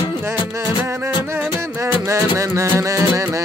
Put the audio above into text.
Na, na, na, na, na, na, na, na, na, na, na.